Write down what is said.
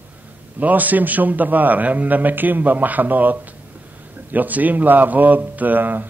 לא עושים שום דבר, הם נמקים במחנות, יוצאים לעבוד.